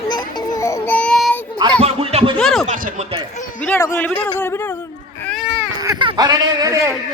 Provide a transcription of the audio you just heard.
আর পর উল্টা হয়ে যাবে বাসের মধ্যে। ভিডিওটা করে, ভিডিওটা করে, ভিডিওটা করে। Ready ready.